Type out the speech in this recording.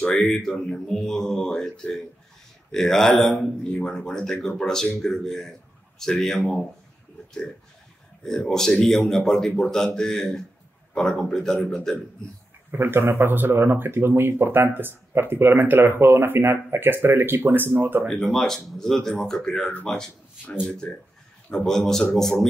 Ayrton, el Mudo, Alan, y bueno, con esta incorporación creo que seríamos, o sería una parte importante para completar el plantel. El torneo pasado se lograron objetivos muy importantes, particularmente el haber jugado una final. ¿A qué aspira el equipo en este nuevo torneo? Es lo máximo, nosotros tenemos que aspirar a lo máximo. No podemos ser conformistas.